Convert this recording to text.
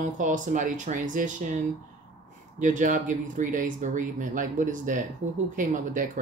Call, somebody transition. Your job give you 3 days bereavement. Like, what is that? Who came up with that?